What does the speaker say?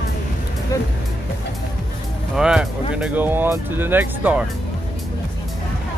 All right, we're gonna go on to the next store.